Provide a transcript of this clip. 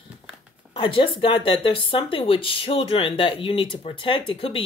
I just got that there's something with children that you need to protect. It could be